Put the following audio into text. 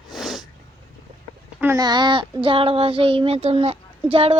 અને આ ઝાડવા છે એ મેં તમને ઝાડવા.